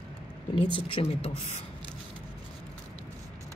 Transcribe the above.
You need to trim it off.